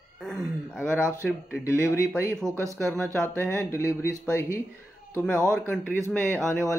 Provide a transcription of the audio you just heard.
अगर आप सिर्फ डिलीवरी पर ही फोकस करना चाहते हैं, डिलीवरीज पर ही, तो मैं और कंट्रीज़ में आने वाले।